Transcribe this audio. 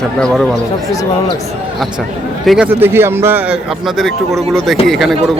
ব্যবহারও ভালো। সব কিছু ভালো লাগছে। আচ্ছা ঠিক আছে, দেখি আমরা আপনাদের একটু গরুগুলো দেখি। এখানে গরুগুলো।